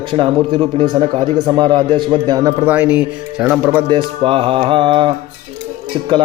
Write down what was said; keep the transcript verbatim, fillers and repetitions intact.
ದಕ್ಷಿಣಾಮೂರ್ತಿ ರೂಪಿಣಿ ಸನಕಾದಿಕ ಸಮಾರಾಧ್ಯ ಶಿವಜ್ಞಾನ ಪ್ರದಾಯಿನಿ ಶರಣಂ ಪ್ರಪದ್ಯೆ ಸ್ವಾಹಾ. ಚಿತ್ಕಲಾ.